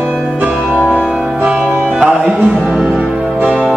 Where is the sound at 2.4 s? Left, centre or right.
Right.